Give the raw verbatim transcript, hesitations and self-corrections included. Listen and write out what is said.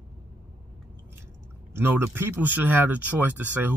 You know, the people should have the choice to say who.